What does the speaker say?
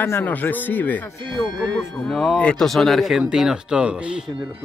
Ana nos recibe. No, estos son argentinos todos.